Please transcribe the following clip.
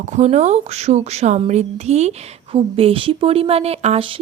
কখনো সুখ সমৃদ্ধি খুব বেশি পরিমাণে আসলে।